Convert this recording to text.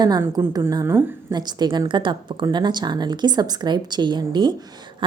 అని అనుకుంటున్నాను. నచ్చితే కనుక తప్పకుండా నా ఛానల్కి సబ్స్క్రైబ్ చేయండి.